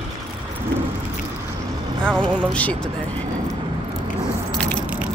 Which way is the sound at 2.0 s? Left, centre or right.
Centre.